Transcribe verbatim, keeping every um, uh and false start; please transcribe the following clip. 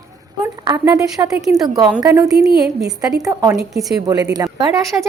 আপনাদের সাথে কিন্তু গঙ্গা নদী নিয়ে বিস্তারিত অনেক কিছুই বলে দিলাম। এবার আসা।